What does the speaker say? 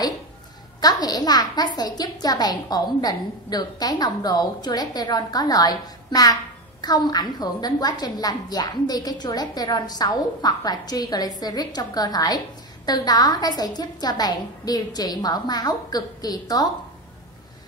Có nghĩa là nó sẽ giúp cho bạn ổn định được cái nồng độ cholesterol có lợi mà không ảnh hưởng đến quá trình làm giảm đi cái cholesterol xấu hoặc là triglycerid trong cơ thể. Từ đó nó sẽ giúp cho bạn điều trị mỡ máu cực kỳ tốt.